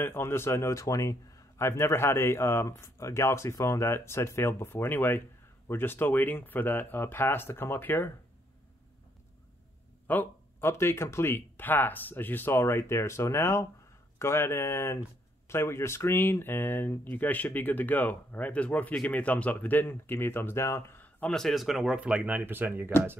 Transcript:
On this Note 20, I've never had a Galaxy phone that said failed before. Anyway, we're just still waiting for that pass to come up here. Oh, update complete, pass, as you saw right there. So now go ahead and play with your screen and you guys should be good to go. All right, if this worked for you, give me a thumbs up. If it didn't, give me a thumbs down. I'm gonna say this is gonna work for like 90% of you guys.